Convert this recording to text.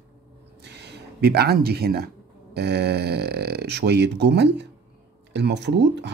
بيبقى عندي هنا شوية جمل المفروض.